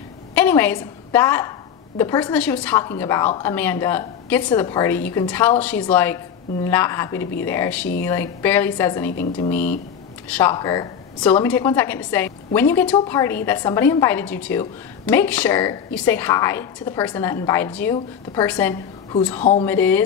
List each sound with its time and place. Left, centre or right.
0.3 s a woman's voice: centre